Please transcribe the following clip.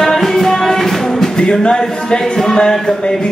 The United States of America may be.